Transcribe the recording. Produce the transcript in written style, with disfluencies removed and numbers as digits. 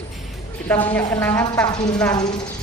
Kita punya kenangan tahun lalu.